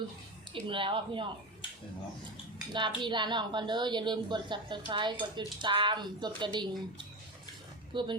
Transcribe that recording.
อิ่มแล้วอ่ะพี่น้อง เห็นแล้ว ลาพี่ลาน้องกันเด้ออย่าลืมกด subscribe กดติดตาม กดกระดิ่ง เพื่อเป็น